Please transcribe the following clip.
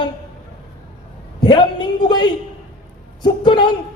대한민국의 주권은.